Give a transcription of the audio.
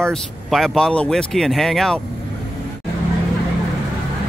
Buy a bottle of whiskey and hang out.